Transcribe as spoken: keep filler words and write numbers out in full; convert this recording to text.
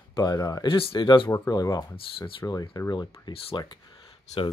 But uh, it just, it does work really well. It's, it's really, they're really pretty slick. So.